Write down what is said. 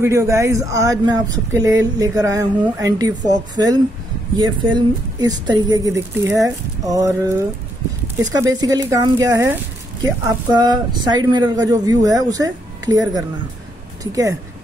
Video guys, आज मैं आप सबके लिए लेकर आया हूँ anti fog film. ये फिल्म इस तरीके की दिखती है और इसका बेसिकली काम क्या है कि आपका साइड मिरर का जो व्यू है उसे क्लियर करना, ठीक है।